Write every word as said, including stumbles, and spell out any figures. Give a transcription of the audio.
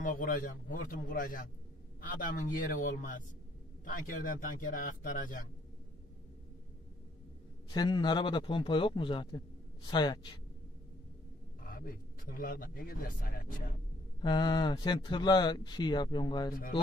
Kuracaksın, hortum kuracaksın. Adamın yeri olmaz. Tankerden tankere aktaracaksın. Senin arabada pompa yok mu zaten? Sayaç. Abi tırlarda ne gezer sayaç ya? Ha, sen tırla şey yapıyorsun gayrı. Tırla.